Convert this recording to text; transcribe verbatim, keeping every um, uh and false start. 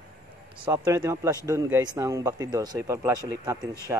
So after natin ma-flush dun guys ng Bactidol, so ipa-flush ulit natin siya.